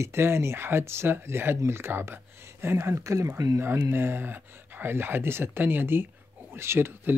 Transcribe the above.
تاني حادثة لهدم الكعبة. يعني هنتكلم عن الحادثة التانية دي والشريط.